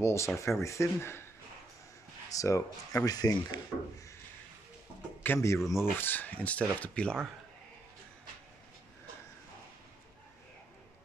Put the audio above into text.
Walls are very thin, so everything can be removed instead of the pillar.